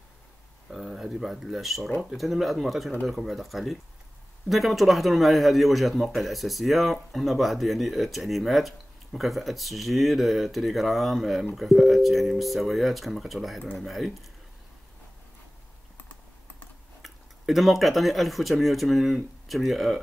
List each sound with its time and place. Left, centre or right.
0.7 s a man's voice: centre
17.0 s speech: centre